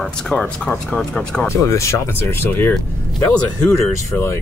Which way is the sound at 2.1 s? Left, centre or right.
Left.